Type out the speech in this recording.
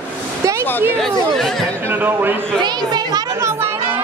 Thank you. Attention adult racers. Dang, babe, I don't know why.